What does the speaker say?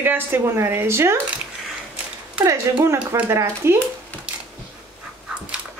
Сега ще го нарежа. Режа го на квадрати.